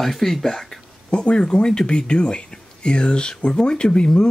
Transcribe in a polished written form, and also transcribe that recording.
Feedback. What we are going to be doing is we're going to be moving.